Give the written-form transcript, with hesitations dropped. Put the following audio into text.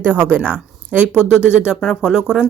হবে না। এই পদ্ধতি যদি আপনারা ফলো করেন।